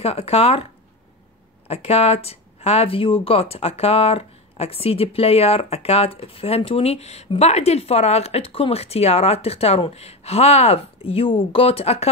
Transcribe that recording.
car، a cat، have you got a car، a CD player، a cat. فهمتوني؟ بعد الفراغ عندكم اختيارات تختارون. Have you got a car؟